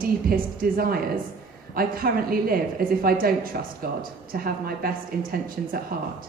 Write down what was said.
Deepest desires, I currently live as if I don't trust God to have my best intentions at heart.